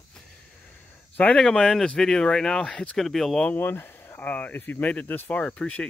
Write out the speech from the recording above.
So I think I'm gonna end this video right now. It's gonna be a long one. If you've made it this far, I appreciate